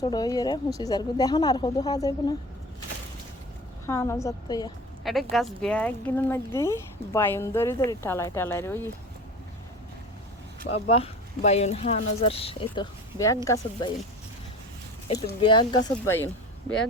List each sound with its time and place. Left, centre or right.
0.0 s speech: centre
3.8 s speech: centre
5.0 s speech: centre
10.7 s speech: centre
15.1 s speech: centre